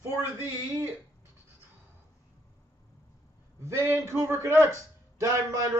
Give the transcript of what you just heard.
For the Vancouver Canucks, Diamond Mine.